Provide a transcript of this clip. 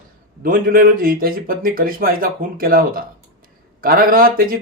2 जुलै रोजी त्याची पत्नी करिश्मा हिचा खून केला होता. कारागृहात त्याची.